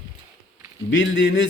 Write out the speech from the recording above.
Bildiğiniz.